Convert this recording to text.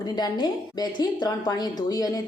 દાળને 2થી 3 પાણીએ ધોઈ અને